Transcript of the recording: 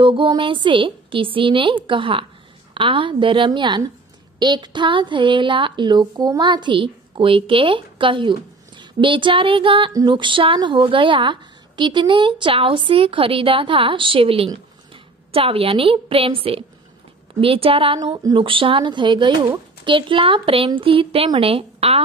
लोगों में से किसी ने कहा. આ દરમિયાન એકઠા થયેલા લોકોમાંથી કોઈકે કહ્યું, बेचारे का नुकसान हो गया, कितने चाव से खरीदा था शिवलिंग. ચાવ યાની પ્રેમ સે. બેચારાનું નુકસાન થઈ ગયું, કેટલા પ્રેમથી તેમણે આ